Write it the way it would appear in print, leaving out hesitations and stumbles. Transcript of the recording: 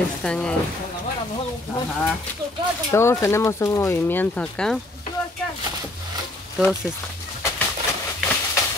Están ahí. Todos tenemos un movimiento acá. Todos.